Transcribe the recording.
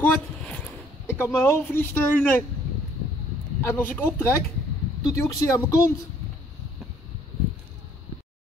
Kort. Ik kan mijn hoofd niet steunen. En als ik optrek, doet hij ook zeer aan mijn kont.